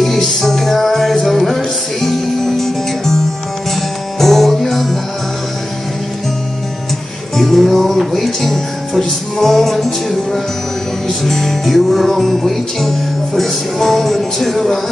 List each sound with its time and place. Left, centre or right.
0.0 s music: centre
7.3 s music: centre